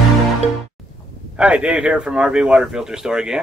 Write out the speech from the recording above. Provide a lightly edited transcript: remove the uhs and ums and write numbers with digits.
Hi, Dave here from RV Water Filter Store again.